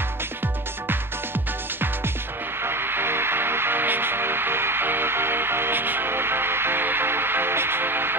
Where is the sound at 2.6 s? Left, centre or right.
Right.